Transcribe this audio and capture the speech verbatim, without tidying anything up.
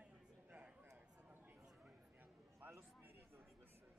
Tak, tak, są tam pięć zmian. Ma lo spirito di questo.